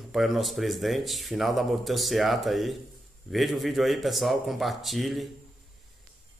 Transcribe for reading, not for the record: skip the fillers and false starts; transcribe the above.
Apoiando nosso presidente. Final da motociata aí. Veja o vídeo aí, pessoal, compartilhe.